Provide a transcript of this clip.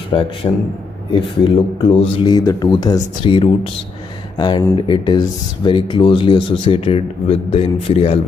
Extraction. If we look closely, the tooth has three roots and it is very closely associated with the inferior.